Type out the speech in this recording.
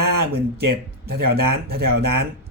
57,000แถวๆนั้นแถวๆนั้น